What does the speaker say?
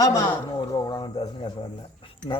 100 ரூபா கூட காசு வரல.